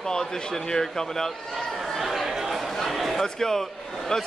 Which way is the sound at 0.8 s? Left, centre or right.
Centre.